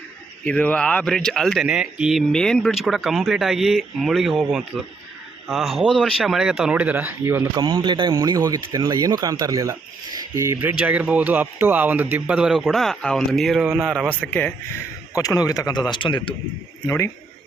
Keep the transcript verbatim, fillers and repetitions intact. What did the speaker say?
ಇದು ಆ ಬ್ರಿಡ್ಜ್ ಅಲ್ಲದೆ ಈ ಮೇನ್ ಬ್ರಿಡ್ಜ್ ಕೂಡ ಕಂಪ್ಲೀಟಾಗಿ ಮುಳುಗಿ ಹೋಗುವಂಥದ್ದು. ಆ, ಹೋದ ವರ್ಷ ಮಳೆಗೆ ತಾವು ನೋಡಿದಾರ, ಈ ಒಂದು ಕಂಪ್ಲೀಟಾಗಿ ಮುಳುಗಿ ಹೋಗಿತ್ತು, ಇದನ್ನೆಲ್ಲ ಏನೂ ಕಾಣ್ತಾ ಇರಲಿಲ್ಲ. ಈ ಬ್ರಿಡ್ಜ್ ಆಗಿರ್ಬೋದು, ಅಪ್ ಟು ಆ ಒಂದು ದಿಬ್ಬದವರೆಗೂ ಕೂಡ ಆ ಒಂದು ನೀರಿನ ರಭಸಕ್ಕೆ ಕೊಚ್ಕೊಂಡು ಹೋಗಿರ್ತಕ್ಕಂಥದ್ದು ಅಷ್ಟೊಂದಿತ್ತು ನೋಡಿ.